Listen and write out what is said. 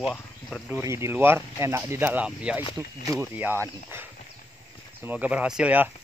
Wah, berduri di luar, enak di dalam, yaitu durian. Semoga berhasil ya.